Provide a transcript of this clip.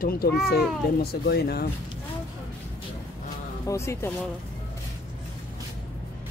Tum Tum say they must go in now. Oh, see tomorrow.